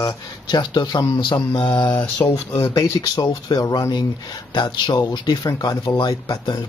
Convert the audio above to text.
Just some basic software running that shows different kind of a light patterns.